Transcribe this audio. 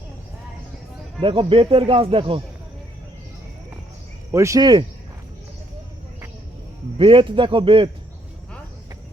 দেখো বেতের গাছ দেখো ঐশী, বেত দেখো বেত।